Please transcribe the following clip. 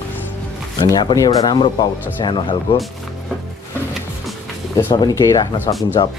अनि यहाँ पनि एउटा राम्रो पाउच छ सानो खालको, यसमा पनि केही राख्न सकिन्छ।